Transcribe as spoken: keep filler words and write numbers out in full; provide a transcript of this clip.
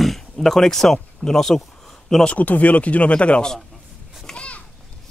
da conexão do nosso, do nosso cotovelo aqui de noventa graus.